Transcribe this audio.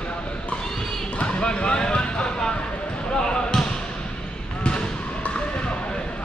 你。